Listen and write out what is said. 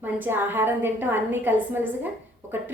మంచి ఆహారం తింటాం, అన్నీ కలిసిమెలిసిగా ఒక.